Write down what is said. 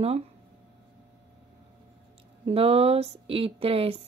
1, 2 y 3.